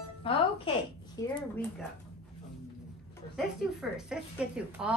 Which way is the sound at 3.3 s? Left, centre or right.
Centre.